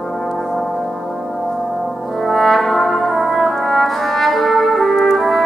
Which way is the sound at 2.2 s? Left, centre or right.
Centre.